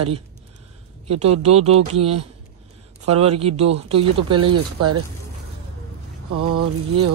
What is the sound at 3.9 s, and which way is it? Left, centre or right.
Speech, right.